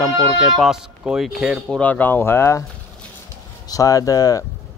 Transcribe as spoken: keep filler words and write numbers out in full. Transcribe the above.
के पास कोई खैरपुरा गांव है शायद।